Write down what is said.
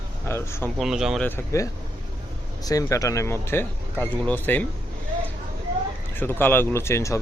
আর সম্পূর্ণ জামাটাই থাকবে সেম প্যাটার্নের মধ্যে, কাজগুলো সেম, শুধু কালারগুলো চেঞ্জ হবে।